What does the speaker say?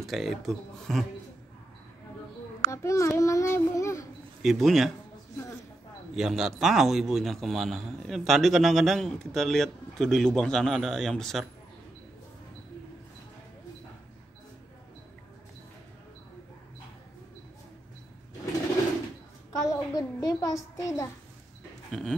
Kayak itu. Tapi mana ibunya? Ibunya? Ya nggak tahu ibunya kemana. Ya, tadi kadang-kadang kita lihat tuh di lubang sana ada yang besar. Kalau gede pasti dah.